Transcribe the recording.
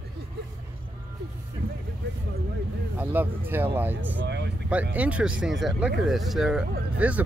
I love the taillights. But interesting is that, look at this, they're visible.